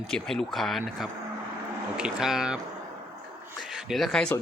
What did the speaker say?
เก็บให้ลูกค้านะครับ โอเคครับ เดี๋ยวถ้าใครสน